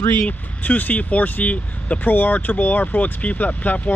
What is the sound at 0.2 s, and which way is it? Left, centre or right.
Speech, left.